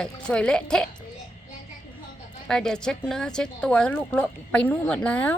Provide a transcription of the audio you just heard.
ช่วยเละเทะ ไปเดี๋ยวเช็ดเนื้อเช็ดตัวลูกเลอะไปนู่นหมดแล้ว